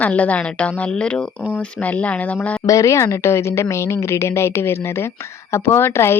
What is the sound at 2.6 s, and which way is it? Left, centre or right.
A woman's voice, left.